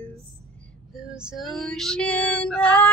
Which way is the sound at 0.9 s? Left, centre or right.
Centre.